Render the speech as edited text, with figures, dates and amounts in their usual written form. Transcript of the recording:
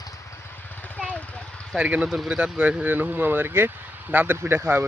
স্যারকে নতুন করে দাঁত গজাইছে, সেজন্য হুমু আমাদেরকে দাঁতের পিঠা খাওয়াবে।